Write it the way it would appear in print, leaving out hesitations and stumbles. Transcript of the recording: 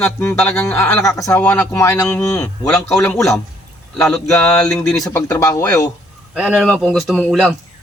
At talagang nakakasawa na kumain ng walang kaulam-ulam. Lalo't galing din sa pagtrabaho ay oh. Ay ano naman po ang gusto mong ulam?